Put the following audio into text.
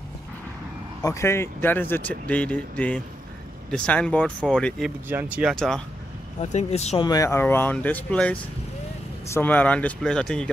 Okay, that is the signboard for the Ebou Jan Theatre. I think it's somewhere around this place. Somewhere around this place. I think you